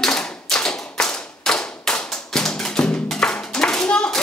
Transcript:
Maintenant,